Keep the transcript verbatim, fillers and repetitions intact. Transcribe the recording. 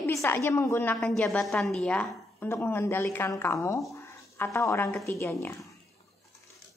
Bisa aja menggunakan jabatan dia untuk mengendalikan kamu atau orang ketiganya.